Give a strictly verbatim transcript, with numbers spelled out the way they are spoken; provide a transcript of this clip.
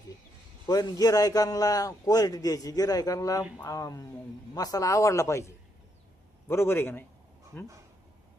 पण गिरायकांना क्वालिटी द्यायची, गिरायकांना अं, मसाला आवडला पाहिजे, बरोबर आहे का नाही? हं?